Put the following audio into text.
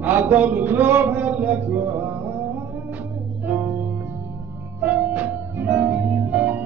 I thought the love had left your eyes.